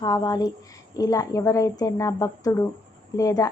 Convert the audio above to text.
కావాలి. ఇలా ఎవరైతే నా భక్తుడు లేదా.